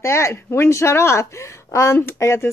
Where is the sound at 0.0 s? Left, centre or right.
Left.